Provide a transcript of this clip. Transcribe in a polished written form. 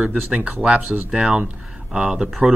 This thing collapses down the